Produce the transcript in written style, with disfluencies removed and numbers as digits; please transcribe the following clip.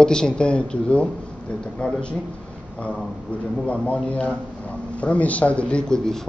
What is intended to do, the technology, we remove ammonia from inside the liquid before.